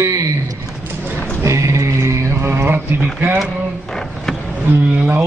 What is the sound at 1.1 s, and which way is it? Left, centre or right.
Clip-clop, left.